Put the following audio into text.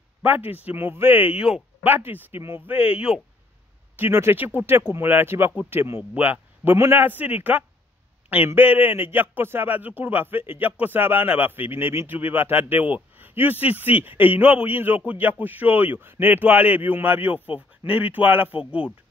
Ba artist muveeyo, ba artist muveeyo. Kino tekikutte ku mulala, kibakutte mu bbwa. Bwe munaasirika, embeera eno ejja kukosa abazzukulu baffe, ejja kukosa abaana baffe. Bino ebintu bye bataddewo, UCC erina obuyinza okujja ku show yo n'etwala ebyuma byo n'ebitwala for good.